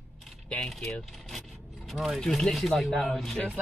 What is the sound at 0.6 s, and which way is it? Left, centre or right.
Speech, centre.